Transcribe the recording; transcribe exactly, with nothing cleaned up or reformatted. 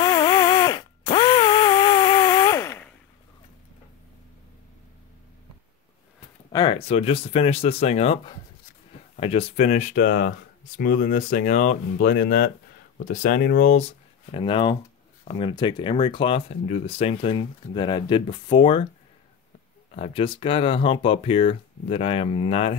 All right, so just to finish this thing up, I just finished uh, smoothing this thing out and blending that with the sanding rolls, and now I'm gonna take the emery cloth and do the same thing that I did before. I've just got a hump up here that I am not